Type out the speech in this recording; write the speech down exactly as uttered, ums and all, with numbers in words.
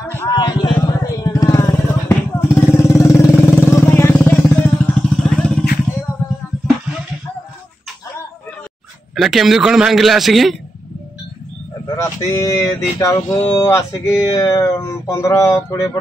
ଏଟା କେମିତି କ'ଣ ଭାଙ୍ଗିଲେ ଆସିକି? ତ ରାତି ଦୁଇଟା ବେଳକୁ ଆସିକି ପନ୍ଦର କୋଡ଼ିଏ।